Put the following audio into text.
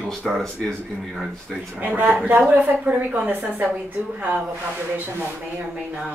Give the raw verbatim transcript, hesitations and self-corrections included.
Status is in the United States and Puerto Rico. And that, that would affect Puerto Rico in the sense that we do have a population that may or may not.